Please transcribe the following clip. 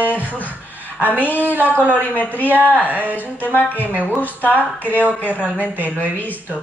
A mí la colorimetría es un tema que me gusta, creo que realmente lo he visto.